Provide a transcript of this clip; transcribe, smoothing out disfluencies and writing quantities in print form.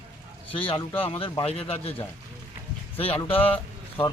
সেই আলুটা আমাদের বাইরের রাজ্যে যায়। সেই আলুটা।